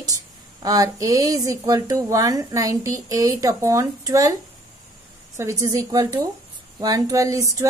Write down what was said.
Or A is equal to 198 upon 12. So which is equal to 112 is 12.